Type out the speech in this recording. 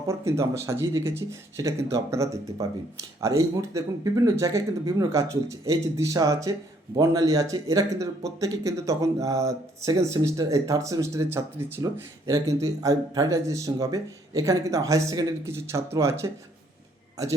পর কিন্তু আমরা সাজিয়ে রেখেছি, সেটা কিন্তু আপনারা দেখতে পাবেন। আর এই মুহূর্তে দেখুন বিভিন্ন জায়গায় কিন্তু বিভিন্ন কাজ চলছে। এই যে দিশা আছে, বর্ণালী আছে, এরা কিন্তু প্রত্যেকে কিন্তু তখন সেকেন্ড সেমিস্টার, এই থার্ড সেমিস্টারের ছাত্রী ছিল। এরা কিন্তু ফ্রাইড রাইসের সঙ্গে হবে। এখানে কিন্তু হায়ার সেকেন্ডারির কিছু ছাত্র আছে।